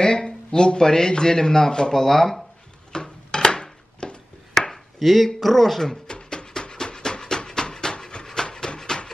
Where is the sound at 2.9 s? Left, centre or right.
Left.